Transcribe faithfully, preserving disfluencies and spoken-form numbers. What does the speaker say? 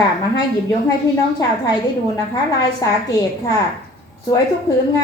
มาให้หยิบยกให้พี่น้องชาวไทยได้ดูนะคะ ลายสาเกตค่ะ สวยทุกผืนงาม